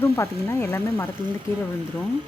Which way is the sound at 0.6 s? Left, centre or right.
Left.